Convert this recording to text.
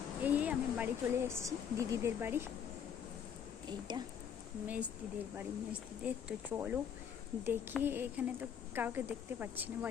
এই আমি বাড়ি চলে এসেছি, দিদিদের বাড়ি। এইটা মেজ দিদির বাড়ি, মেজ দিদির। তো চলো দেখি, এখানে তো কাউকে দেখতে পাচ্ছি না।